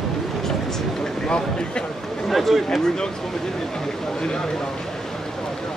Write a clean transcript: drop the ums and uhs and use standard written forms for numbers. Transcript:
Immer zu tun.